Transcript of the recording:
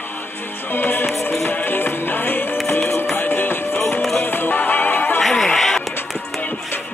Tonight is the night. We'll fight till it's over.